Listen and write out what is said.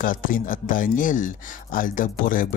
Kathryn at Daniel, AlDub Forever.